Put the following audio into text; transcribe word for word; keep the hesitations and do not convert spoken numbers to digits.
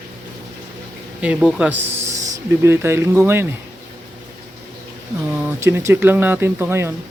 Eh bukas bibili tayo, linggo ngayon eh. Uh, chine-check lang natin to ngayon.